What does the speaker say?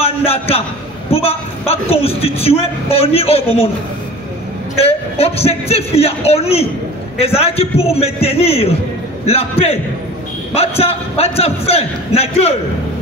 Bandaka mpo baconstitue ONU oyo bomona. Et objectif ya ONU ezalaki pour maintenir la paix, batia fin na guerre.